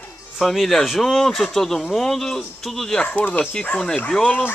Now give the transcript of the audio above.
Família junto, todo mundo, tudo de acordo aqui com o Nebbiolo.